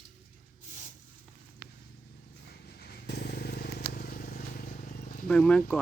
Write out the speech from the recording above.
เบิ่งมังกร